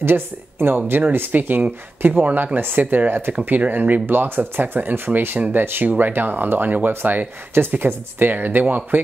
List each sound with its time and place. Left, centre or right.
0.0 s speech: right